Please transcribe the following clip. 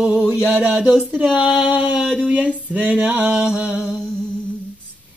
radost raduje sve nas.